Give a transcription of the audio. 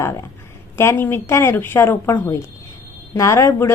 त्यानिमित्ताने वृक्षारोपण होईल. नारळ.